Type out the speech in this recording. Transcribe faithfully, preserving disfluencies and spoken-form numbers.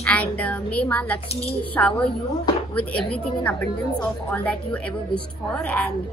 And uh, may Ma Lakshmi shower you with everything in abundance of all that you ever wished for. And.